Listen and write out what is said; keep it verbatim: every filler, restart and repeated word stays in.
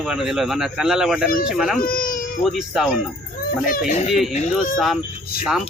మనకు తెలియదు. మన కళ్ళ పడ్డ నుంచి మనం పూజిస్తూ ఉన్నాం. మన యొక్క హిందూ హిందూ సాం సాం.